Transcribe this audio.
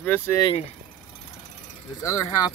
Missing this other half.